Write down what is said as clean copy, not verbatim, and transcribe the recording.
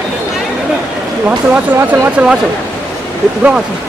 वहाँ चल, वहाँ चल, वहाँ चल, वहाँ चल, वहाँ चल, ये पूरा वहाँ चल।